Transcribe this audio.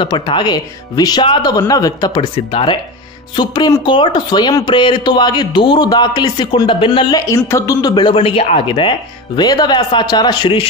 ಪಟ್ಟ ಹಾಗೆ ವಿಷಾದವನ್ನ ವ್ಯಕ್ತಪಡಿಸಿದ್ದಾರೆ. ಸುಪ್ರೀಂ ಕೋರ್ಟ್ ಸ್ವಯಂ ಪ್ರೇರಿತವಾಗಿ ದೂರು ದಾಖಲಿಸಿಕೊಂಡ ಬೆನ್ನಲ್ಲೇ ಇಂಥದ್ದೊಂದು ಬೆಳವಣಿಗೆ ಆಗಿದೆ. ವೇದವ್ಯಾಸಾಚಾರ ಶ್ರೀ.